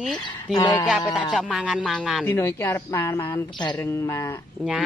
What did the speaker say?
Dina iki ape tak jak mangan-mangan. Dina iki arep mangan-mangan bareng Mak.